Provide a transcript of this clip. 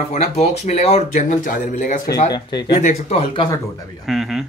Phone है, box मिलेगा और जेन्युइन चार्जर मिलेगा इसके साथ। ये देख सकते हो हल्का सा डॉट है भैया।